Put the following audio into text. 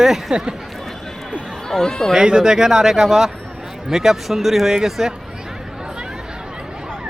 এই যে দেখেন আরেক আফা মেকআপ সুন্দরী হয়ে গেছে।